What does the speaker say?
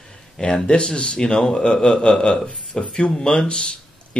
And this is, you know, a few months.